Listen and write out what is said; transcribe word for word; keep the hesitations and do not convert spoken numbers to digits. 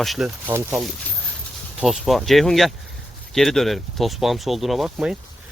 Başlı hantal tosba. Ceyhun gel. Geri dönelim. Tosbağımsı olduğuna bakmayın.